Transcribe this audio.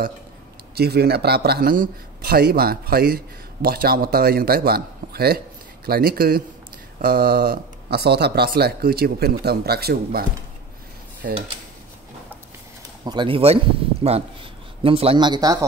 ជៀសវាងអ្នកប្រើប្រាស់ហ្នឹងភ័យបាទភ័យបោះចោលម៉ូទ័រអញ្ចឹងទៅបាទ។ OK កន្លែងនេះគឺអក្សរថា brushless គឺជាប្រភេទម៉ូទ័រមិនប្រើធ្យូងបាទ។ OK មកកន្លែងនេះវិញបាទខ្ញុំស្រឡាញ់ Makita។